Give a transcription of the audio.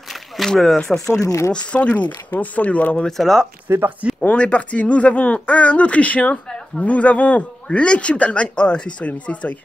Ouh là là, ça sent du lourd, on sent du lourd, on sent du lourd. Alors on va mettre ça là, c'est parti. On est parti, nous avons un Autrichien, nous avons l'équipe d'Allemagne. Oh, c'est historique, c'est historique.